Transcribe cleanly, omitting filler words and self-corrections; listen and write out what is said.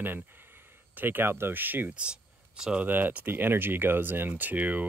And take out those shoots so that the energy goes into